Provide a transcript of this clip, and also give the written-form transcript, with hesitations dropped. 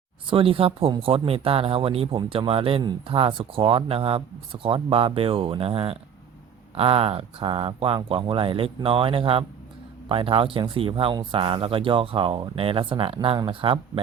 สวัสดีครับผมโค้ชเมตานะครับ วันนี้ผมจะมาเล่นท่า squat นะครับ squat barbell นะฮะ อ้าขากว้างกว่าหัวไหล่เล็กน้อยนะครับ ปลายเท้าเฉียง45องศา แล้วก็ย่อเข่าในลักษณะนั่งนะครับ